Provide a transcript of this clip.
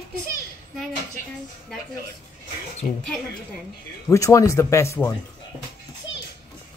9 out of 10. That was 10 out of 10. Which one is the best one?